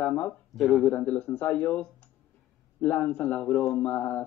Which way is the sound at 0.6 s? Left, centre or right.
Centre.